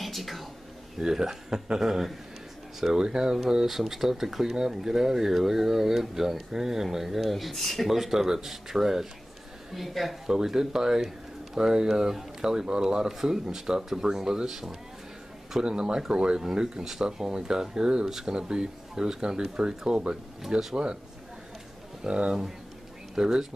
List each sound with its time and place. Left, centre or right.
0.0 s a sound: centre
1.0 s speech: centre
3.0 s speech: right; by 10.1 s centre
10.2 s speech: centre
13.2 s speech: centre
15.6 s speech: right
22.0 s speech: right